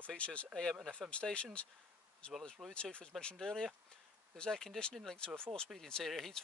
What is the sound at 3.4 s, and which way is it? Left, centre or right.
Speech, centre.